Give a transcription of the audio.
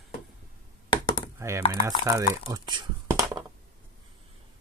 Hay amenaza de 8.